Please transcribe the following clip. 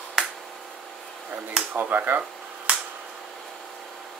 And then you call back out.